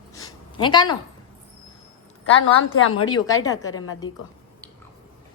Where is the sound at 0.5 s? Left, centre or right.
Centre.